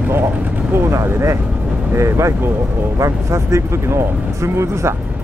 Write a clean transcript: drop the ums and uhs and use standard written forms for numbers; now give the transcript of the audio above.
のコーナーでね、バイクをバンクさせていく時のスムーズさ。